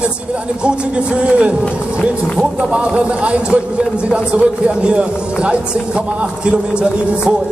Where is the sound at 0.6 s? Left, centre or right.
Centre.